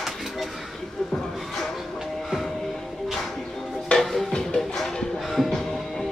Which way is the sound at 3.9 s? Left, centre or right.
Left.